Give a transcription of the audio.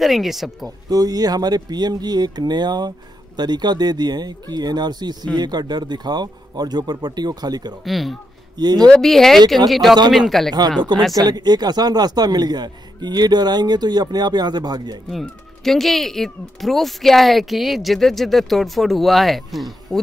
करेंगे सबको। तो ये हमारे पीएम जी एक नया तरीका दे दिए हैं कि एनआरसी सीए का डर दिखाओ और झोपड़पट्टी को खाली कराओ। ये वो भी है क्योंकि डॉक्यूमेंट कलेक्ट, हाँ, डॉक्यूमेंट कलेक्ट एक आसान रास्ता मिल गया है कि ये डराएंगे तो ये अपने आप यहाँ से भाग जाएंगे। क्योंकि प्रूफ क्या है कि जिधर जिधर तोड़फोड़ हुआ है।